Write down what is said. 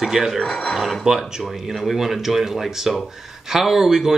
Together on a butt joint. You know, we want to join it like so. How are we going